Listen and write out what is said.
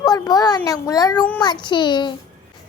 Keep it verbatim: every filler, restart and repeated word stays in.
পর পর অনেকগুলো রুম আছে।